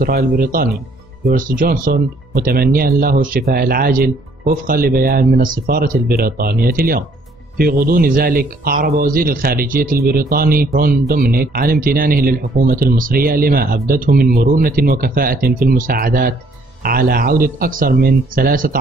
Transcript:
البريطاني بوريس جونسون، متمنيا له الشفاء العاجل وفقا لبيان من السفارة البريطانية اليوم. في غضون ذلك أعرب وزير الخارجية البريطاني رون دومينيك عن امتنانه للحكومة المصرية لما أبدته من مرونة وكفاءة في المساعدات على عودة أكثر من 13.